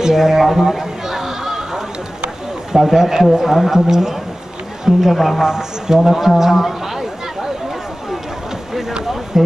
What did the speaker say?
Pierre Marie, Alberto Anthony, Kindermann Jonathan.